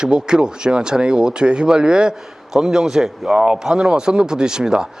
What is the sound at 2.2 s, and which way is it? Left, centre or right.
A man's voice, centre.